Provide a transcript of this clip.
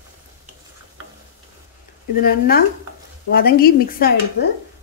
இது நல்லா வதங்கி மிக்ஸ் ஆகிடுது.